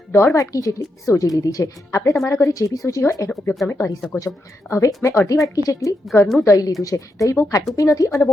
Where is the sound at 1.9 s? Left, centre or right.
Left.